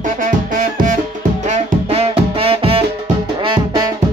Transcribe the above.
(no speech)